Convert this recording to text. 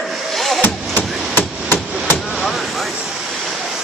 Oh, see? Hard, nice.